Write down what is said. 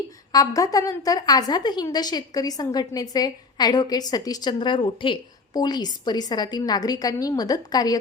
अपघातानंतर आझाद हिंद शेतकरी संघटनेचे ॲडव्होकेट सतीशचंद्र रोठे, पोलीस, परिसरातील नागरिकांनी मदत कार्य.